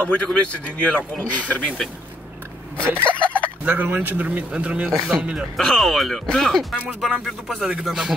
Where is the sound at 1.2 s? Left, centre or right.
Left.